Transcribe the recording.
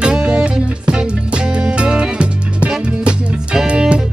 That just